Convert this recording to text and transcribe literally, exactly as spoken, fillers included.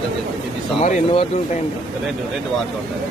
ఇది సుమారు ఎన్ని వార్డులు ఉంటాయండి? రెండు రెండు వార్డులు ఉంటాయి.